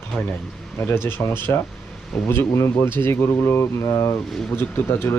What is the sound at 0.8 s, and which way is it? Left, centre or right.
Speech, left.